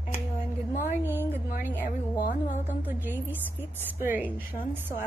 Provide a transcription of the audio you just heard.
Ayun, good morning everyone. Welcome to JV's Fitspiration. So,